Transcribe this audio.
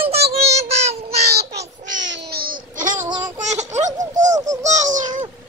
Take Grandpa's diapers from me.